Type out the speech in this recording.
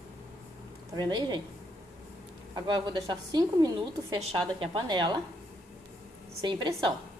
Tá vendo aí, gente? Agora eu vou deixar 5 minutos fechada aqui a panela, sem pressão.